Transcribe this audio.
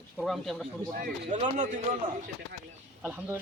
প্রোগ্রামটি আমরা শুরু করতে চলেছি। আলহামদুলিল্লাহ।